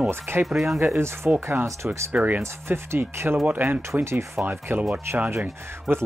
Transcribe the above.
North Cape Reinga is forecast to experience 50 kilowatt and 25 kilowatt charging, with